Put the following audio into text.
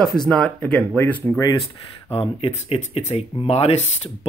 Stuff is not, again, latest and greatest. It's a modest